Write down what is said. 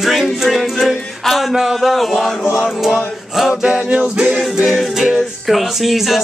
Drink, drink, drink. Another one, one, one of Daniel's beers, beers, beers. 'Cause he's a